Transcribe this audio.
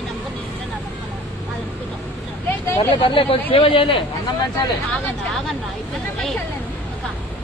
పర్లే పర్లే, కొంచెం సేవ చేయాలి, అన్నం పెంచాలి. ఆగండి ఆగండి, అయిపోయింది.